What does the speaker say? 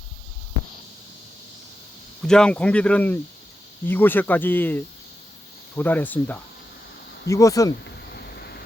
무장 공비들은 이곳에까지 도달했습니다. 이곳은